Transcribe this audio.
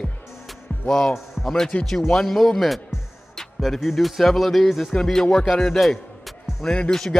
Well, I'm gonna teach you one movement that if you do several of these, it's gonna be your workout of the day. I'm gonna introduce you guys.